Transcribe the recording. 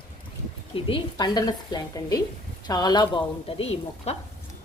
ఇది పండనస్ ప్లాంట్ అండి. చాలా బాగుంటుంది ఈ మొక్క.